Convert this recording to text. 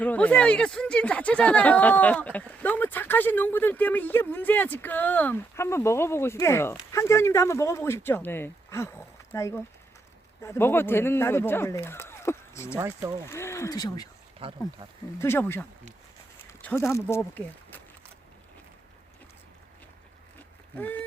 보세요, 이게 순진 자체잖아요. 너무 착하신 농부들 때문에 이게 문제야 지금. 한번 먹어보고 싶어요. 예, 황태현님도 한번 먹어보고 싶죠? 네. 아우, 나 이거 나도 먹어볼래. 먹어도 되는 나도 거죠? 먹어볼래요. 진짜 맛있어. 한번 드셔보셔. 달아, 달아. 드셔보셔. 저도 한번 먹어볼게요.